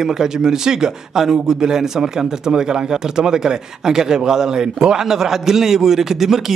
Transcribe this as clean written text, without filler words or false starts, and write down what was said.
Markaa Champions League aan ugu gudbi lahayn, isla markaan tartamada kale aan ka qayb qaadan lahayn. Waxaana farxad gelinaya, buu yidhi, kadib markii.